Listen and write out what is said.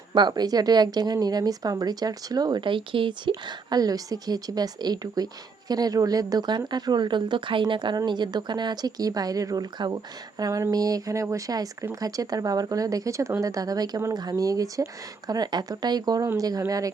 পাপড়ি চাটের এক জায়গায় নিরামিষ পাপড়ি চাট ছিল, ওটাই খেয়েছি আর লস্যি খেয়েছি, ব্যাস এইটুকুই। এখানে রোলের দোকান, আর রোল টোল তো খাই না, কারণ নিজের দোকানে আছে, কি বাইরে রোল খাবো। আর আমার মেয়ে এখানে বসে আইসক্রিম খাচ্ছে তার বাবার কোলে। দেখেছো তোমাদের দাদাভাই কেমন ঘামিয়ে গেছে, কারণ এতটাই গরম যে ঘামে। আর।